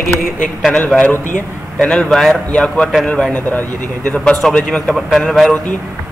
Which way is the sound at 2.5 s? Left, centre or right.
Centre.